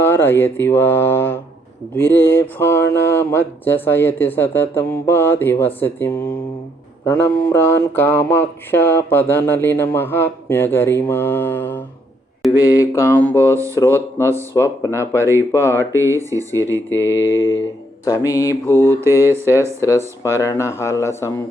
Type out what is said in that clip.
कारयति वा। ద్విరేఫాణమజ్జసయతి సతతం బాధివసతిం ప్రణమ్రాన్ కామాక్ష పదనలిన మహాత్మ్యగరిమా. వివేకాంబోస్రోత్నస్వప్న పరిపాటి శిశిరితే సమీభూతే శస్త్రస్మరణహలసం.